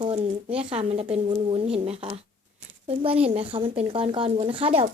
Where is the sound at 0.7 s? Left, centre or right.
Right.